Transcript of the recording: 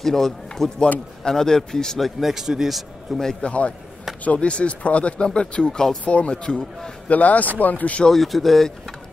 You know, put one another piece like next to this to make the height. So this is product number 2 called Formatube. The last one to show you today.